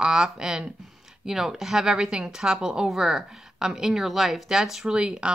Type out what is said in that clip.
Off and, you know, have everything topple over in your life. That's really